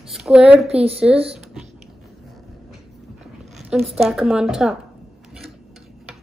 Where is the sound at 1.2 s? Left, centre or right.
Centre.